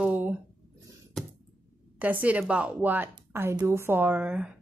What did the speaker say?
So that's it about what I do for